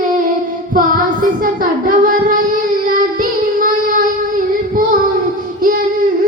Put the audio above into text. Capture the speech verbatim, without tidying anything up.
ഫാസിസ തടവറയിൽ അടിമയായി നിൽപ്പോം.